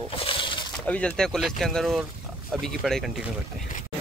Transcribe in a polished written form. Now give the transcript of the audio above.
अभी चलते हैं कॉलेज के अंदर और अभी की पढ़ाई कंटिन्यू करते हैं।